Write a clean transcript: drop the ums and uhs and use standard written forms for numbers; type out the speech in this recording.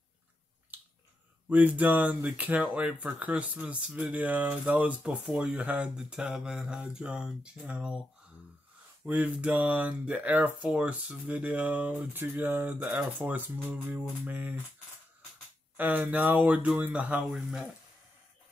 We've done the Can't Wait for Christmas video. That was before you had the tablet and had your own channel. We've done the Air Force video together, the Air Force movie with me. And now we're doing the How We Met.